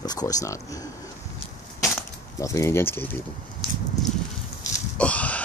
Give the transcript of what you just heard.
Of course not. Nothing against gay people.